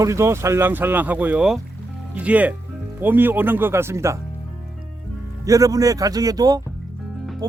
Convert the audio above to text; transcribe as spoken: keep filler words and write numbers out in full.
소리도 살랑살랑하고요. 이제 봄이 오는 것 같습니다. 여러분의 가정에도.